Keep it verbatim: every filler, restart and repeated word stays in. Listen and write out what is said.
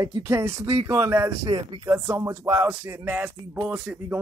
Like, you can't speak on that shit because so much wild shit, nasty bullshit be going.